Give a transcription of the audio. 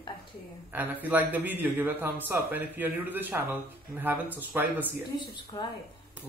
Back to you. And if you like the video, give it a thumbs up. And if you are new to the channel and haven't subscribed us yet, do subscribe.